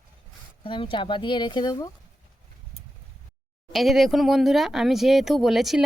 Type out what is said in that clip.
এখন আমি চাপা দিয়ে রেখে দেবো। এই যে দেখুন বন্ধুরা, আমি যেহেতু বলেছিলাম।